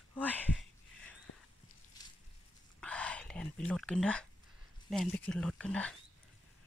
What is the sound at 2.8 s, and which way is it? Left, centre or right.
Speech, centre.